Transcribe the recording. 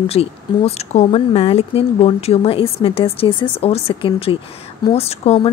Most common malignant bone tumor is metastasis or secondary. Most common.